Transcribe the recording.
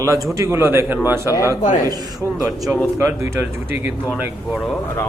ঝুটিগুলো দেখেন মাশাআল্লাহ, খুবই সুন্দর চমৎকার। দুইটার ঝুটি কিন্তু অনেক বড়।